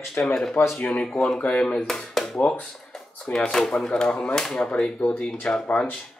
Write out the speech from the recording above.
Next है मेरे पास unicorn का ये बॉक्स, इसको यहाँ से ओपन करा हूँ मैं। यहाँ पर 1 2 3 4 5।